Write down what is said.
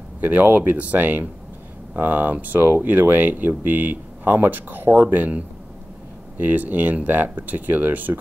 Okay, they all would be the same. So either way, it would be how much carbon is in that particular